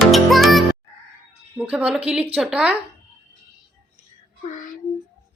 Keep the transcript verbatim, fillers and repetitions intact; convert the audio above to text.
মুখে বলো, কি লিখছো ওটা?